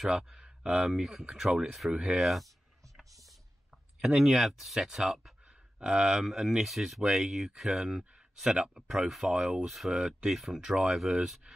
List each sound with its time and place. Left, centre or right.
0.1 s speech: centre
4.0 s speech: centre
5.8 s speech: centre
9.7 s speech: centre